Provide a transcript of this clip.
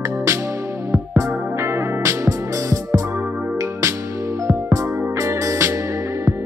(no speech)